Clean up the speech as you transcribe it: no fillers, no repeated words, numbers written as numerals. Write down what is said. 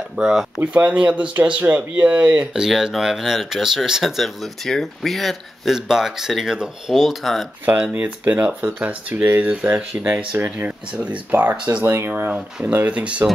Bruh. We finally have this dresser up, yay! As you guys know, I haven't had a dresser since I've lived here. We had this box sitting here the whole time. Finally, it's been up for the past 2 days. It's actually nicer in here instead of these boxes laying around. Even though everything's still